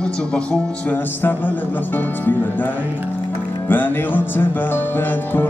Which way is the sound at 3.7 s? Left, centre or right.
Left.